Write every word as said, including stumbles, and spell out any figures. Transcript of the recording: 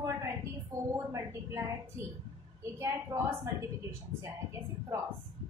Twenty four multiply three, ये क्या है? क्रॉस मल्टीप्लिकेशन से आया। कैसे? क्रॉस।